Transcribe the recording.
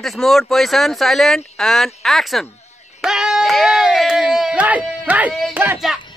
Mode, position, silent and action.